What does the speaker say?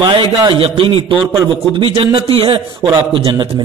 आएगा, यकीनी तौर पर वो खुद भी जन्नती है और आपको जन्नत मिलेगी।